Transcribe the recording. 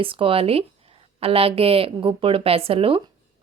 తీసుకోవాలి. అలాగే గుప్పుడు పెసలు.